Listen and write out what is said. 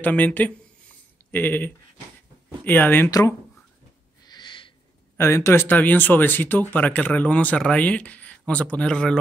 Y adentro está bien suavecito para que el reloj no se raye. Vamos a poner el reloj.